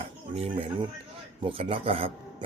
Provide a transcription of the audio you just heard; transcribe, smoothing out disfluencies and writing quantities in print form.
มีเหมือน หมวกกันน็อกอะครับ